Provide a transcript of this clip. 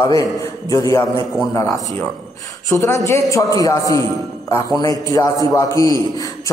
পাবেন যদি আপনি কন্যা রাশি হন। সুতরাং যে ছটি রাশি, এখন একটি রাশি বাকি।